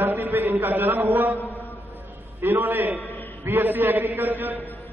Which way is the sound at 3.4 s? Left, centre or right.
Right.